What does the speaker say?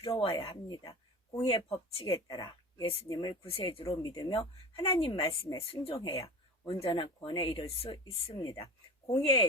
들어와야 합니다. 공의의 법칙에 따라 예수님을 구세주로 믿으며 하나님 말씀에 순종해야 온전한 구원에 이를 수 있습니다. 공의의